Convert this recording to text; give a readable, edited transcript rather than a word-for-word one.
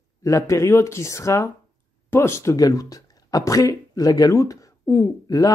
La période qui sera post-galoute, après la galoute, où là,